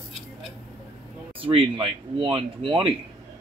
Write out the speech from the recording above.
It's reading like 120.